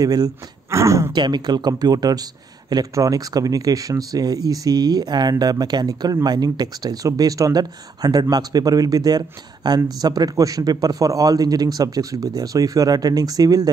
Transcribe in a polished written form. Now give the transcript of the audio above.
Civil, chemical, computers, electronics, communications, ECE, and mechanical, mining, textiles. So based on that, 100 marks paper will be there, and separate question paper for all the engineering subjects will be there. So if you are attending civil, then